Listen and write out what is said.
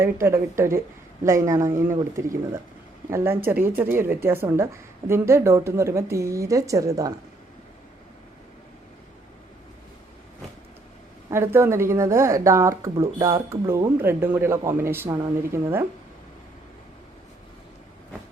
ഇടവിട്ട് ഇടവിട്ടൊരു ലൈനാണ് ഇതിന് കൊടുത്തിരിക്കുന്നത്. എല്ലാം ചെറിയ ചെറിയൊരു വ്യത്യാസമുണ്ട്. അതിന്റെ ഡോട്ട് എന്ന് പറയുമ്പോൾ തീരെ ചെറുതാണ്. അടുത്ത് വന്നിരിക്കുന്നത് ഡാർക്ക് ബ്ലൂവും റെഡും കൂടിയുള്ള കോമ്പിനേഷനാണ് വന്നിരിക്കുന്നത്.